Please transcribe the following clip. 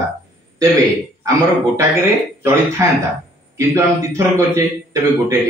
ତେବେ ଆମର ଗୋଟାକରେ ଚଳିଥାନ୍ତା, କିନ୍ତୁ ଆମେ ଦିଥର କରିଛେ, ତେବେ ଗୋଟେ।